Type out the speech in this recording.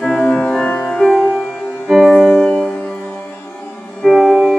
(no speech)